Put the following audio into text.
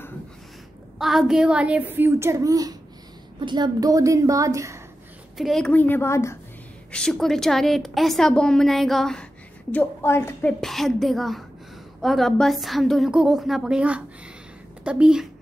आगे वाले फ्यूचर में, मतलब 2 दिन बाद, फिर 1 महीने बाद शुक्राचार्य एक ऐसा बॉम्ब बनाएगा जो अर्थ पे फेंक देगा और अब बस हम दोनों को रोकना पड़ेगा। तभी।